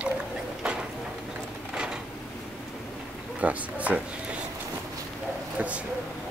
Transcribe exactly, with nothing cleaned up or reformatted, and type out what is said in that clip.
Kas, sit. Good sit.